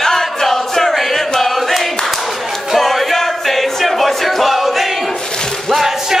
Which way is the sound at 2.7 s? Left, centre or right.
Centre.